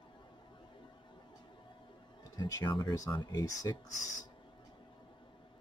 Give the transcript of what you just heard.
Potentiometer is on A6.